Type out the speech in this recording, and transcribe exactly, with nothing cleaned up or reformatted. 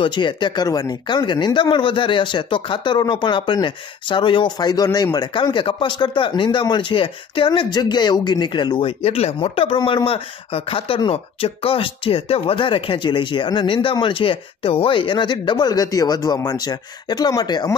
છે તે કરવાની, કારણ કે નિંદામણ વધારે હશે તો ખાતરોનો પણ આપણને સારો એવો ફાયદો નહીં મળે, કારણ કે કપાસ કરતાં નિંદામણ છે તે અનેક જગ્યાએ ઉગી નીકળેલું હોય એટલે મોટા પ્રમાણમાં ખાતરનો જે કસ છે તે વધારે ખેંચી લે છે અને નિંદામણ છે તે હોય એનાથી ડબલ ગતિએ વધવા માંડશે. એટલા માટે.